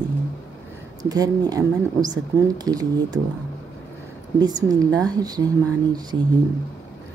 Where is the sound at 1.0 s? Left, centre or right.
Centre.